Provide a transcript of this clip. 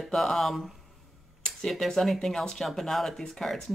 See if there's anything else jumping out at these cards.